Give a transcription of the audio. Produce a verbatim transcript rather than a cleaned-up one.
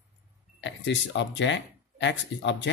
X is object, X is object.